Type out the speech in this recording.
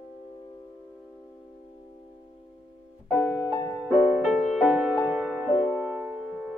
(no speech)